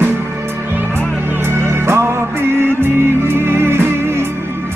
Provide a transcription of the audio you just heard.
Far beneath.